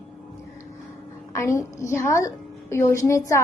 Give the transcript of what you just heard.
आणि ह्या योजनेचा.